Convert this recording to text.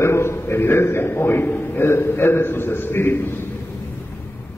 Tenemos evidencia hoy es de sus espíritus.